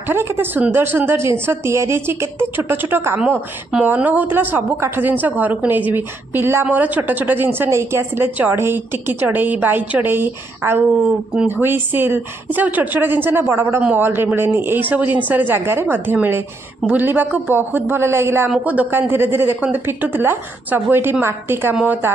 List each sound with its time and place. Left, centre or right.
0.1 s a woman's voice: right